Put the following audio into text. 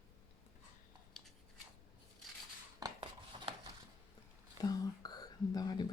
Так, далі.